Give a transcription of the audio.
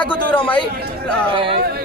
దూరమై.